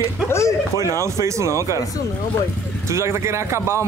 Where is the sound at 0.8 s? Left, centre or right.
Right.